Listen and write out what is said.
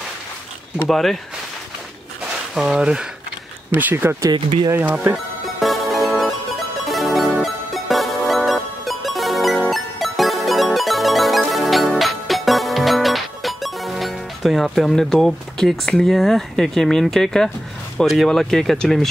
गुब्बारे और मिशी का केक भी है यहाँ पे। तो यहाँ पे हमने दो केक्स लिए हैं, एक ये मेन केक है और ये वाला केक एक्चुअली मिशी।